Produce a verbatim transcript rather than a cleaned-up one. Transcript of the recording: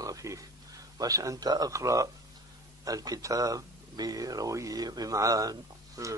فيك، بس أنت أقرأ الكتاب بروية بمعان.